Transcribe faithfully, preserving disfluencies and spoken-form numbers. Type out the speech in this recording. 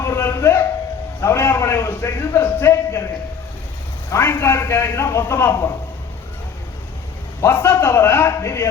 ஊர்ல இருந்து சவரையார்பாளையம் ஒரு ஸ்டேஜ். இது stage carriage. Contract கேரேஜ்னா மொத்தமா போறோம். பஸ்ஸை தவிர மீதி.